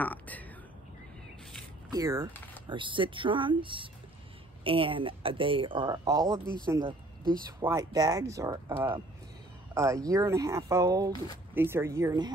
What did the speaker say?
Here are citrons, and they are all of these in these white bags are a year and a half old. These are a year and a